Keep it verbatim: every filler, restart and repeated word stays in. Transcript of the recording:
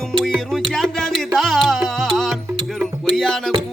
உயிரும் சேர்ந்ததுதான் வெறும் பொய்யான.